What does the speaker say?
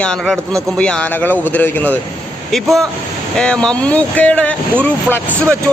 ആനയുടെ അടുത്ത് നിൽക്കുമ്പോൾ ഈ ആനകളെ ഉപദ്രവിക്കുന്നത്. ഇപ്പോൾ മമ്മൂക്കയുടെ ഒരു ഫ്ലക്സ് വെച്ച്.